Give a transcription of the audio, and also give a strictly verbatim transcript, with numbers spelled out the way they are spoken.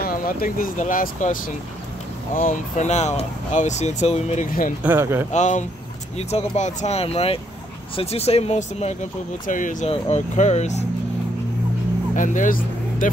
Um, I think this is the last question. Um, for now, obviously, until we meet again. Okay. Um, you talk about time, right? Since you say most American Pit Bull Terriers are, are curs, and there's